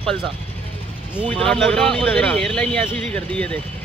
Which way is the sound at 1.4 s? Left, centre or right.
Centre.